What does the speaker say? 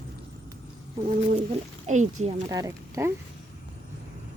আমার মন বলে এই যে আমার আর একটা।